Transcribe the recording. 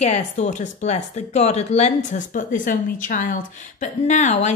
Scarce thought us blessed that God had lent us but this only child, but now I